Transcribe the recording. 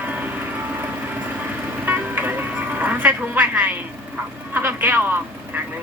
อ๋อ ใส่ถุงไว้ให้ ครับ เขาต้องแกะออก แพ็คหนึ่ง